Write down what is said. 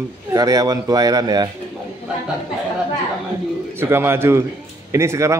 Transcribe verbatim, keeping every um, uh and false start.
Karyawan pelayaran ya. Mantan pelayaran Sukamaju. Sukamaju. Ini sekarang.